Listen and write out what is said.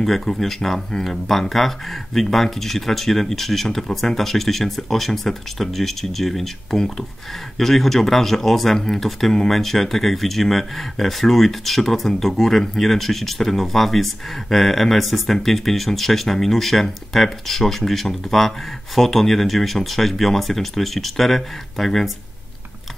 Jak również na bankach. WIG Banki dzisiaj traci 1,3%, 6849 punktów. Jeżeli chodzi o branżę OZE, to w tym momencie, tak jak widzimy, Fluid 3% do góry, 1,34 Novavis, ML System 5,56 na minusie, PEP 3,82, Photon 1,96, Biomas 1,44, tak więc